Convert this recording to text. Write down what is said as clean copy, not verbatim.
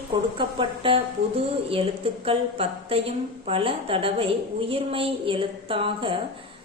கொடுக்கப்பட்ட புது எழுத்துக்கள் 10ஐயும் பல தடவை உயிர்மெய் எழுத்தாக.